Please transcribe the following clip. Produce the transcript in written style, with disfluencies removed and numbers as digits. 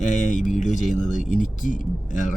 ഈ വീഡിയോ ചെയ്യുന്നത് എനിക്ക്.